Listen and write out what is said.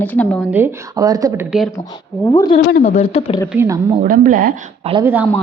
நினச்சி நம்ம வந்து வருத்தப்பட்டுக்கிட்டே இருப்போம். ஒவ்வொரு தடவை நம்ம வருத்தப்படுறப்பையும் நம்ம உடம்புல பலவிதமான.